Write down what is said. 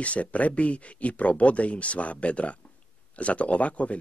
Se prebi i probode im sva bedra. Zato ovako veli.